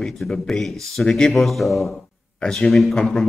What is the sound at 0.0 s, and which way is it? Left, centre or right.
A man's voice, centre.